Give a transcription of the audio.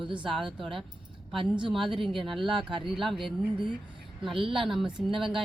சாதத்தோட பஞ்சு மாதிரி இங்கே நல்லா கறிலாம் வெந்து நல்லா நம்ம சின்ன வெங்காயம்.